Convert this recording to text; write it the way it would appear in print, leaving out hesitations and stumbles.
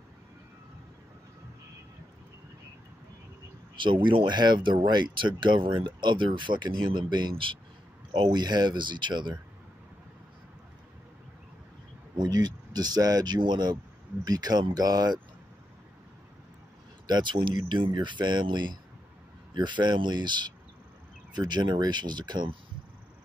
So we don't have the right to govern other fucking human beings. All we have is each other. When you decide you want to become God, that's when you doom your family, your families for generations to come.